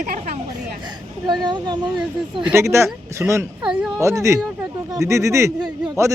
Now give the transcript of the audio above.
এটা কিতা শুনুন, ও দিদি, দিদি, দিদি, ও।